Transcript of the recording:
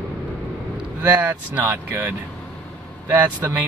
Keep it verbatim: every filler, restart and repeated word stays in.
That's not good. That's the main.